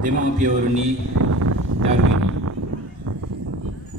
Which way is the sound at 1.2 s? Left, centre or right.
Right.